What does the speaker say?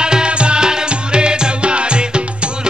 दरबार मोरे दवारे।